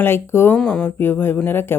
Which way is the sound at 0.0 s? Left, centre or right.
Left.